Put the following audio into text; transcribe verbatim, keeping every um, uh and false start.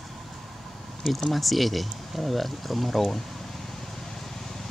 គេទៅមកស៊ីអីទេរមរោន។